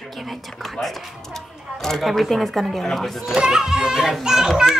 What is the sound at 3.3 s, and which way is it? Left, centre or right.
A child's voice, centre.